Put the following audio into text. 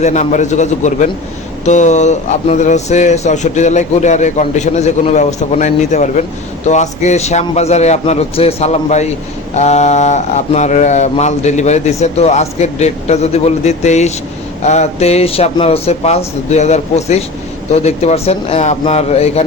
নাম্বারে যোগাযোগ করবেন। তো আপনাদের হচ্ছে 64 জেলায় কুরিয়ারের কন্ডিশনে যে কোনো ব্যবস্থাপনায় নিতে পারবেন। তো আজকে শ্যামবাজারে আপনার হচ্ছে সালাম ভাই আপনার মাল ডেলিভারি দিচ্ছে। তো আজকের ডেটটা যদি বলে দিই 23 আপনার হচ্ছে 5/2025। তো দেখতে পাচ্ছেন আপনার এখানে।